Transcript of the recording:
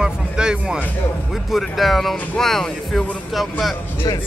From day one, we put it down on the ground. You feel what I'm talking about?